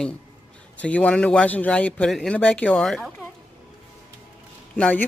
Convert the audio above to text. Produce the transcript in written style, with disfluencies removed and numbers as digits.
So you want a new wash and dry, you put it in the backyard. Okay. Now you